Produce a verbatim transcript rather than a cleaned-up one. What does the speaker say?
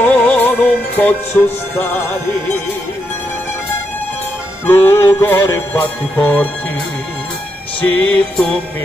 Non posso stare, lo cuore batti forti, se tu mi.